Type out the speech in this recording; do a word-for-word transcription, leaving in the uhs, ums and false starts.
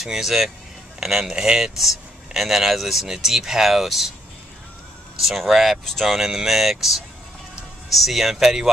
Music, and then the hits, and then I was listening to deep house, some rap thrown in the mix, C M Fetty.